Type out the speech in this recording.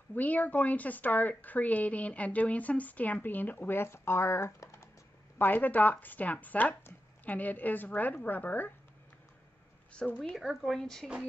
We are going to start creating and doing some stamping with our By the Dock stamp set, and it is red rubber. So we are going to